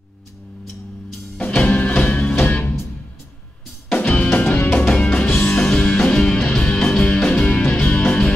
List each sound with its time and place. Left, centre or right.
1.4 s music: left
3.9 s music: left
4.8 s music: centre
7.2 s music: centre